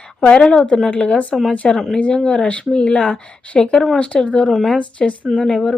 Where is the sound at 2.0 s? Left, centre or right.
Left.